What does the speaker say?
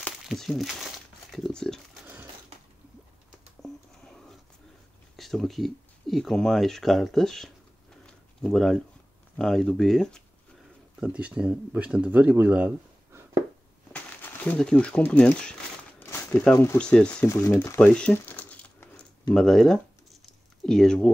Anciões, quero dizer. Que estão aqui e com mais cartas no baralho A e do B. Portanto, isto tem bastante variabilidade. Temos aqui os componentes que acabam por ser simplesmente peixe, madeira e as bolachas.